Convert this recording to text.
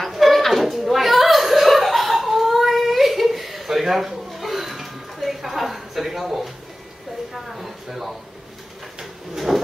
อุ้ยอ่านจริงด้วย โอ้ย สวัสดีครับ สวัสดีค่ะ สวัสดีครับผม สวัสดีค่ะ ช่วยลอง